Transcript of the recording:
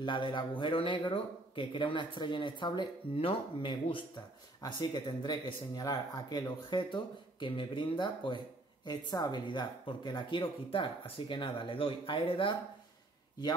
La del agujero negro que crea una estrella inestable no me gusta, así que tendré que señalar aquel objeto que me brinda pues esta habilidad, porque la quiero quitar. Así que nada, le doy a heredar y